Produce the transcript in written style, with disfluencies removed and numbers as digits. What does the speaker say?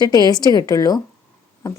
Taste കിട്ടുള്ളൂ.